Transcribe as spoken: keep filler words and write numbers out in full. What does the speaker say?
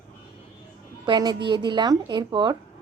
প্যানে দিয়ে দিলাম। এরপর।